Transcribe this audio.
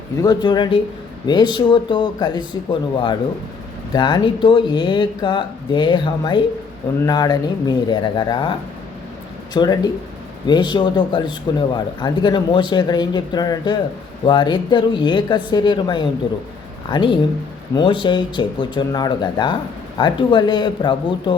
ఇదిగో చూడండి, వేశ్యతో కలిసి కొనువాడు దానితో ఏక దేహమై ఉన్నాడని మీరెరగరా? చూడండి, వేశ్యతో కలుసుకునేవాడు. అందుకని మోషే ఇక్కడ ఏం చెప్తున్నాడంటే వారిద్దరూ ఏక శరీరమై ఉందురు అని మోషే చెప్పుచున్నాడు కదా. అటువలే ప్రభుతో.